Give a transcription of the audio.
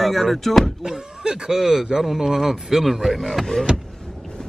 Ain't got a choice. What? Cause I don't know how I'm feeling right now, bro.